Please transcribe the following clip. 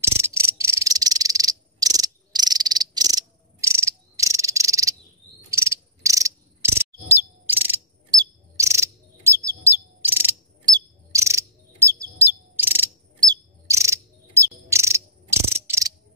(no speech)